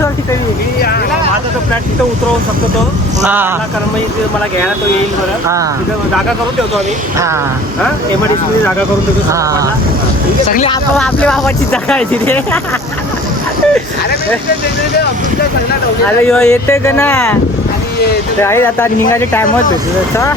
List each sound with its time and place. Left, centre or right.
3.2 s speech: centre
9.3 s speech: centre
10.5 s speech: left
10.9 s speech: centre
16.0 s speech: centre
18.4 s speech: centre